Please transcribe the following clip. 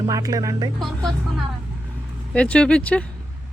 మాటలేనండి. కొనుక్కొచ్చుకున్నారా? ఏ చూపించు.